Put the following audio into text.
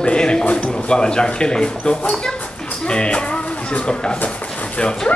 Bene, qualcuno qua l'ha già anche letto. Ti sei sporcata?